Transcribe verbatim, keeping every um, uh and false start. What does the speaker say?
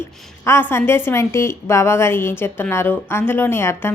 ఆ సందేశం ఏంటి, బాబాగారు ఏం చెప్తున్నారు, అందులోని అర్థం.